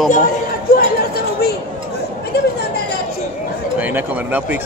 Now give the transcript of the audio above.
Me vine a comer una pizza.